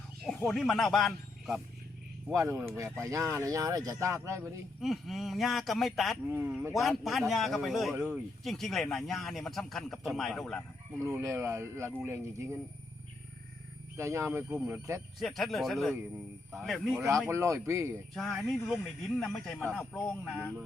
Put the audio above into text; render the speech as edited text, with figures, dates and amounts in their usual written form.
โอ้โหนี่มะนาวบ้าน กับว่านั่นแหวกไปหญ้านะหญ้าได้จะตากได้ไปดิ อื้อหือหญ้าก็ไม่ตัด ไม่ ว่านป้านหญ้าก็ไปเลย จริง ๆ เลยนะหญ้าเนี่ยมันสำคัญกับต้นไม้เราล่ะ ผมดูแลละดูแลจริงๆกันแต่หญ้าไม่กลุ่มเลยเซ็ต เสียชัดเลยชัดเลย ตาย แล้วนี่ก็ไม่ รักมันลอยปี ใช่นี่ลงในดินนะไม่ใช่มะนาวโปร่งนะ